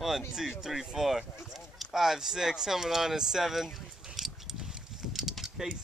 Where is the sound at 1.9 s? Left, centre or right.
Centre.